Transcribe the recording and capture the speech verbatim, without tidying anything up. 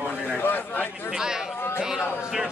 I hate them.